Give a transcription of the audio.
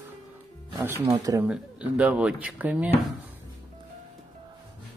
Посмотрим с доводчиками.